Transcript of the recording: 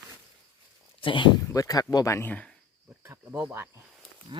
ใส่เบิดคักบ่บาดนี่ฮะ เบิดคักแล้วบ่บาดนี่